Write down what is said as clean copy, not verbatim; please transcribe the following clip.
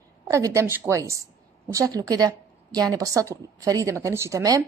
الراجل ده مش كويس وشكله كده يعني بصته فريدة ما كانتش تمام.